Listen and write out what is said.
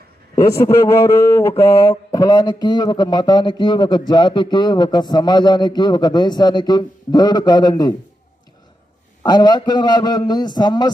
యేసు ప్రభు వారు ఒక కులానికి, ఒక మతానికి, ఒక జాతికి, ఒక సమాజానికి, ఒక దేశానికి దేవుడు కాదండి. ఆయన వాక్యం రాబడింది.